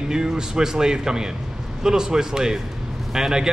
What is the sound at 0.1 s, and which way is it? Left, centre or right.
Speech, centre.